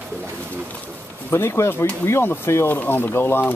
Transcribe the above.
Like we did this week. Beniquez, were you on the field on the goal line?